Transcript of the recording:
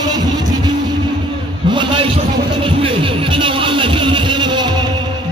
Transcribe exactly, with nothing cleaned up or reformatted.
Wallahi shafa wata bature kana wa Allah kiran.